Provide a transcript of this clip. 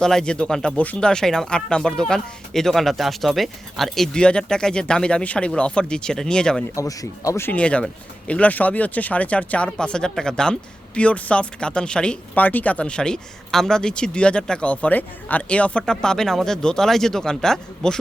তলায় যে দোকানটা বসুন্ধরা শাড়ি নাম 8 নম্বর দোকান, এই দোকানটাতে আসতে হবে। আর এই 2000 টাকায় যে দামি দামি শাড়িগুলো অফার দিচ্ছে এটা নিয়ে যাবেন, অবশ্যই অবশ্যই নিয়ে যাবেন। এগুলো সবই হচ্ছে 4,500, 4, 5,000 টাকা দাম। পিওর সফট কাতান শাড়ি, পার্টি কাতান শাড়ি আমরা দিচ্ছি 2000 টাকা অফারে। আর এই অফারটা পাবেন আমাদের দোতলায় যে দোকানটা।